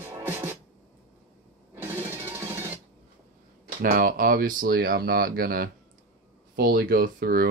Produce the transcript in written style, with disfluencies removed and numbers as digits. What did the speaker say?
Now, obviously, I'm not gonna fully go through.